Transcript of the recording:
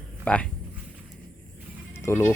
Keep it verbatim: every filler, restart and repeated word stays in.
ไป ตูลู.